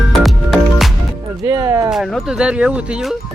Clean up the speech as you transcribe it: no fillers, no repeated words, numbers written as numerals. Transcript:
જે નહોતું ધાર્યું એવું થયું.